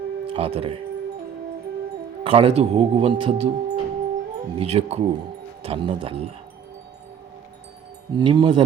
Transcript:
ಆದರೆ ಕಳೆದು ಹೋಗುವಂಥದ್ದು ನಿಜಕ್ಕೂ ತನ್ನದಲ್ಲ, ನಿಮ್ಮದಲ್ಲ.